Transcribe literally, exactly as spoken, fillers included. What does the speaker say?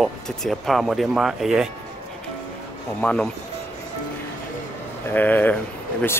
Teteɛ pa a mode ma ɛyɛ ɔmanom. Ɛɛ ɛbɛhyɛ.